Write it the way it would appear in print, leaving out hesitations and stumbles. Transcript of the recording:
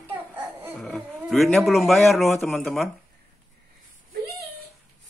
Duitnya belum bayar loh teman-teman. Beli.